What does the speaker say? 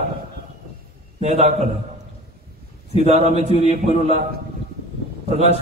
നേതാക്കൾ, സീതാറാം യെച്ചൂരിയെ പോലുള്ള, പ്രകാശ്.